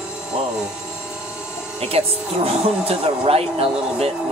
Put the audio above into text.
Whoa. It gets thrown to the right a little bit.